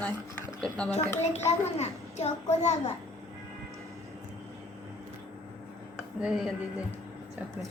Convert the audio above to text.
নাই, চকলেট লাভার। Chocolate lava না, choco lava. দে, দিয়ে দে চকলেট।